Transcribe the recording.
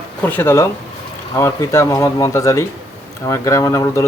খুরশেদ আলম, আমার পিতা মোহাম্মদ মমতাজ আলী, আমার গ্রামের নাম হলো।